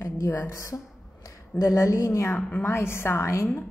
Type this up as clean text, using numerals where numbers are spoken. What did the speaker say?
È diverso, della linea My Sign.